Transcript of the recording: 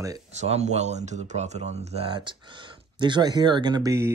it. So I'm well into the profit on that. These right here are going to be